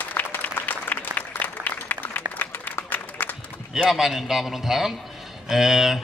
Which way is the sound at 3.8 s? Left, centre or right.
Centre.